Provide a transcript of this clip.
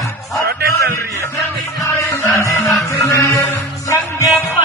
Shortage चल रही है।